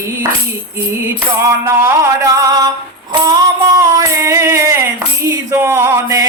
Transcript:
কীৰ্তনৰ সময়ে যিজনে।